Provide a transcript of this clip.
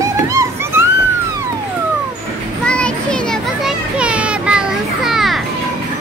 Valentina, você quer balançar?